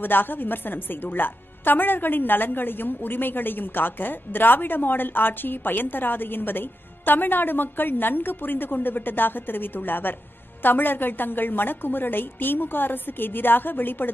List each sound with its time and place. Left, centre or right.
0.0 s a woman's voice: left